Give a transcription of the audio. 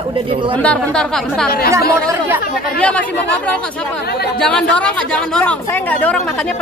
Udah di luar. Bentar, bentar, Kak, bentar. Nggak mau kerja, mau kerja. Dia masih mau ngobrol, Kak, sabar. Jangan dorong, Kak, jangan dorong. Saya nggak dorong, makanya.